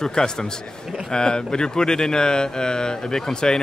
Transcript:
Through customs. But we put it in a big container.